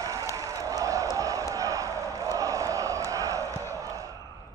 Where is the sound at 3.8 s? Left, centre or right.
Right.